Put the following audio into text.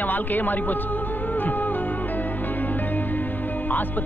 என் வாழ்க்கையே மாறி போச்சு. ஆஸ்பத்திரி.